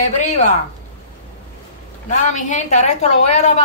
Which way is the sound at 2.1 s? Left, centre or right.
Centre.